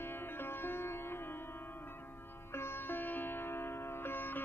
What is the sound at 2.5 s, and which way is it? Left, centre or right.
Music, left.